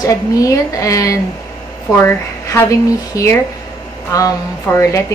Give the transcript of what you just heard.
Admin, and for having me here, for letting